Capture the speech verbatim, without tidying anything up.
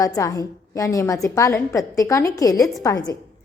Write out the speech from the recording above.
आहे. या नियमाचे पालन प्रत्येकाने केलेच पाहिजे.